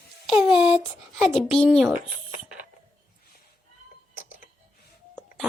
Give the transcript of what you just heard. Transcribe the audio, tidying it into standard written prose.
Evet, hadi biniyoruz.